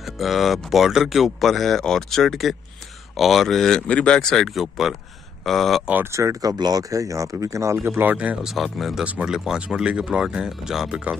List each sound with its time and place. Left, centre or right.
0.0 s speech: centre
6.0 s speech: right
8.0 s speech: centre
8.6 s speech: centre
9.0 s speech: centre